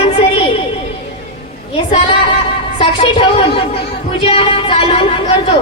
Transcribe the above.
सरी येसाला साक्षी ठेवून पूजा चालू करतो.